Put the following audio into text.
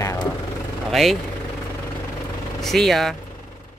Okay? See ya!